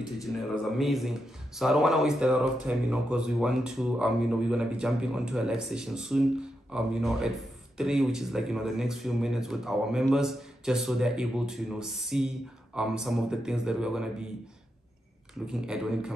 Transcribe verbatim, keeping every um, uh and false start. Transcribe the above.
You know, it was amazing. So I don't want to waste a lot of time, you know, because we want to, um, you know, we're gonna be jumping onto a live session soon, um, you know, at three, which is like, you know, the next few minutes with our members, just so they're able to, you know, see um some of the things that we are gonna be looking at when it comes.